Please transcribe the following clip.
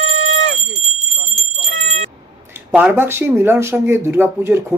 পারবাক্সি মিলন সঙ্গে দুর্গাপুজোর।